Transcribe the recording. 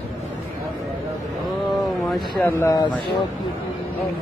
Oh, mashallah, so.